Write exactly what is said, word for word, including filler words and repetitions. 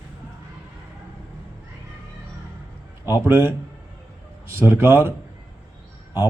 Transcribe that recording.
આપણે સરકાર.